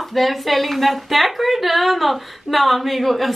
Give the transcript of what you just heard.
Deve ser linda até acordando. Não, amigo, eu